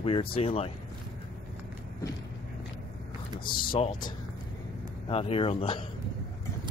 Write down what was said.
Weird seeing like the salt out here on the